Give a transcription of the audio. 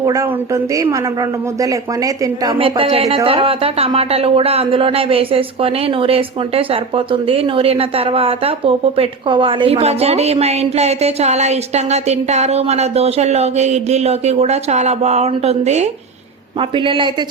కూడా ఉంటుంది. మనం రెండు ముద్దలు ఎక్కువనే తింటాము. మెత్తగైన తర్వాత టమాటాలు కూడా అందులోనే వేసేసుకొని నూరేసుకుంటే సరిపోతుంది. నూరిన తర్వాత పోపు పెట్టుకోవాలి. ఈ పచ్చడి మా ఇంట్లో అయితే చాలా ఇష్టంగా తింటారు. మన దోశల్లోకి, ఇడ్లీలోకి కూడా చాలా బాగుంటుంది. మా పిల్లలు అయితే.